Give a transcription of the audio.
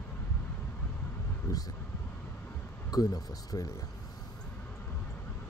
Who's the Queen of Australia.